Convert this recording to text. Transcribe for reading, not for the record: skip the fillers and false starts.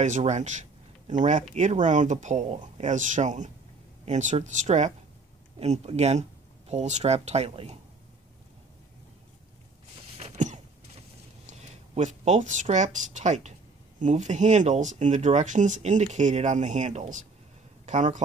Wrench and wrap it around the pole as shown. Insert the strap and again pull the strap tightly. With both straps tight, move the handles in the directions indicated on the handles, counterclockwise.